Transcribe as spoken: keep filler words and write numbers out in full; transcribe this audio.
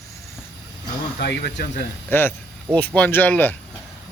Tamam, takip edeceğim seni. Evet. Osman Carlı.